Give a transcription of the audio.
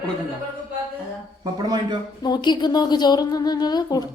പപ്പടം വാങ്ങിട്ടോ. നോക്കി നോക്ക്, ചോറ് നിന്നത്.